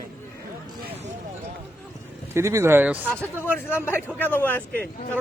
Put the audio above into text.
Three piece হয়ে গেছে। আশা তো করেছিলাম ভাই ঠকে দেবো আজকে।